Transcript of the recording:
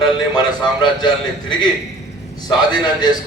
మన సామ్రాజ్యాల్ని తిరిగి స్వాధీనం చేసుకు.